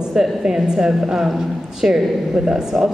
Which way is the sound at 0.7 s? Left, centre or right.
Right.